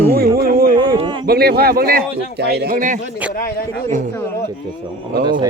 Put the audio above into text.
อุ้ยอุ้ยอุ้ยอุ้ยเบิ่งเนี่ยพ่อเบิ่งเนี่ย ใจ เบิ่งเนี่ย 772เอามาแต่ใส่